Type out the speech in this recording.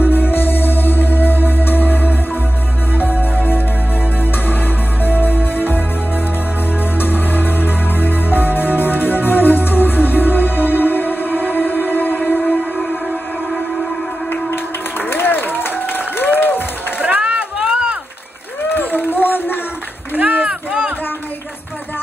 Мое солнце живет во мне. Браво! Илона Нестерова, дамы и господа.